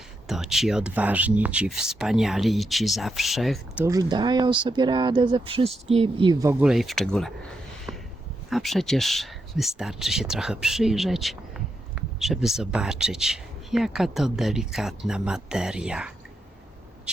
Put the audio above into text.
To ci odważni, ci wspaniali i ci zawsze, którzy dają sobie radę ze wszystkim i w ogóle i w szczególe. A przecież wystarczy się trochę przyjrzeć, żeby zobaczyć, jaka to delikatna materia.